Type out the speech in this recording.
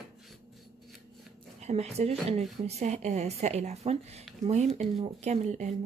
احنا ما نحتاجوش انه يكون سائل عفوا، المهم انه كامل.